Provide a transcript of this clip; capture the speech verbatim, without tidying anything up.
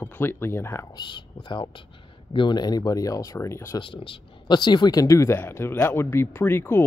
Completely in-house without going to anybody else for any assistance. Let's see if we can do that. That would be pretty cool.